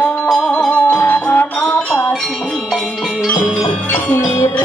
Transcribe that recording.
Ana.